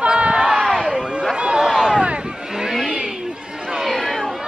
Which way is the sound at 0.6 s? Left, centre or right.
Centre.